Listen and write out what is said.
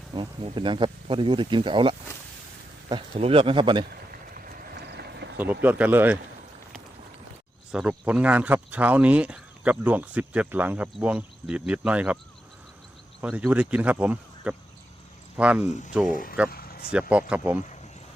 อ๋อบ่เป็นหยังครับพอได้อยู่ได้กินก็เอาละ ไปสรุปยอดนะครับบัดนี้ สรุปยอดกันเลย สรุปผลงานครับเช้านี้กับดวง 17 หลังครับบ่วงดีดนิดหน่อยครับ พอได้อยู่ได้กินครับผมกับ พานโจกับเสียปอกครับผม